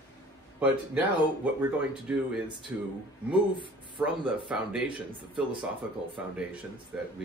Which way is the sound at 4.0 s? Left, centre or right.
Centre.